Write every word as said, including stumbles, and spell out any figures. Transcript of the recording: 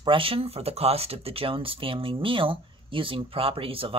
Expression for the cost of the Jones family meal using properties of